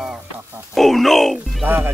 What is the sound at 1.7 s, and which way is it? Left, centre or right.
Speech, right.